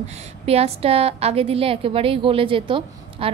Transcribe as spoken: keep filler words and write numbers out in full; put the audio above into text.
পেঁয়াজটা আগে দিলে একেবারেই গলে যেত। আর।